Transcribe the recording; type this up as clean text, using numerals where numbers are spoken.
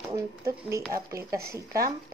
Untuk diaplikasikan.